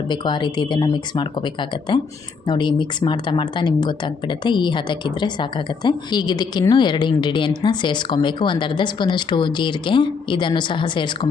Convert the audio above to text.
ಬೇಕು ಆ ರೀತಿ ಇದನ್ನು ಮಿಕ್ಸ್ ಮಾಡ್ಕೋಬೇಕಾಗತ್ತೆ. ನೋಡಿ, ಮಿಕ್ಸ್ ಮಾಡ್ತಾ ಮಾಡ್ತಾ ನಿಮ್ಗೆ ಗೊತ್ತಾಗ್ಬಿಡುತ್ತೆ. ಈ ಹದಕ್ಕಿದ್ರೆ ಸಾಕಾಗತ್ತೆ. ಈಗ ಇದಕ್ಕಿನ್ನೂ ಎರಡು ಇಂಗ್ರೀಡಿಯೆಂಟ್ನ ಸೇರಿಸ್ಕೊಬೇಕು. ಒಂದು ಅರ್ಧ ಸ್ಪೂನಷ್ಟು ಜೀರಿಗೆ ಇದನ್ನು ಸಹ ಸೇರಿಸ್ಕೊಬೇಕು.